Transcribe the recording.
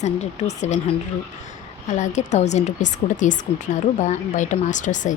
600 to 700, అలాగే 1000 rupees కూడా తీసుకుంటున్నారు బయట మాస్టర్స్.